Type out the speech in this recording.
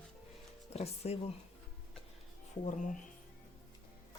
Красиву форму.